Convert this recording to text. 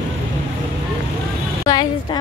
Guys इस time.